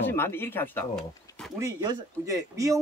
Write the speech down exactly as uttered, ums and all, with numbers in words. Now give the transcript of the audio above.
선생님, 이렇게 합시다. 어. 우리 여섯 이제 미용.